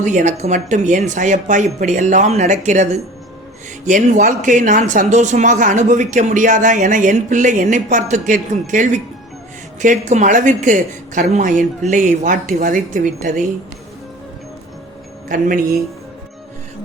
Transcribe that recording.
எனக்கு மட்டும் ஏன் சாயப்பா இப்படியெல்லாம் நடக்கிறது? என் வாழ்க்கையை நான் சந்தோஷமாக அனுபவிக்க முடியாதா என என் பிள்ளை என்னை பார்த்து கேட்கும் கேள்வி கேட்கும் அளவிற்கு கர்மா என் பிள்ளையை வாட்டி வதைத்து விட்டதே. கண்மணியே.